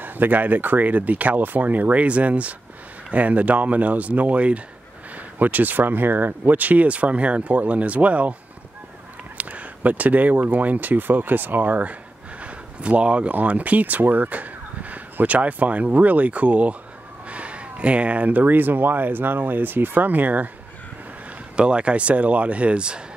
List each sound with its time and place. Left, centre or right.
0.0 s speech: right
9.4 s speech: right
21.5 s speech: right